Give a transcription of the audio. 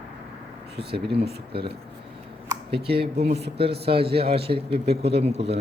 Su sepeti muslukları. Peki bu muslukları sadece Arçelik ve Beko'da mı kullanabiliyoruz?